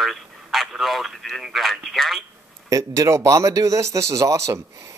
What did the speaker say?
As well citizen grant, okay? Did Obama do this? This is awesome.